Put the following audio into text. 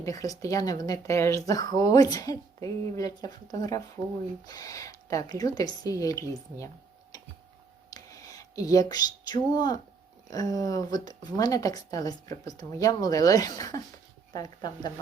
Не християни, вони теж заходять, дивляться, фотографують. Так, люди всі є різні. Якщо от в мене так сталося, припустимо, я молилася, так, там, де